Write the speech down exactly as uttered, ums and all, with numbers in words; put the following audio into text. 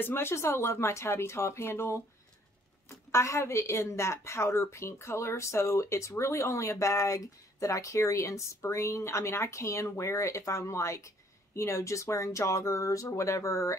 As much as I love my tabby top handle, I have it in that powder pink color, so it's really only a bag that I carry in spring. I mean, I can wear it if I'm like, you know, just wearing joggers or whatever.